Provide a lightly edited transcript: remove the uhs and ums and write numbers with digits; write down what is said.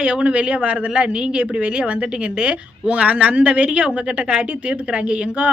எவனும் வெளியே வரதில்ல, நீங்கள் இப்படி வெளியே வந்துட்டீங்கன்ட்டு உங்க அந்த வெறியை உங்ககிட்ட காட்டி தீர்த்துக்கிறாங்க. எங்கே.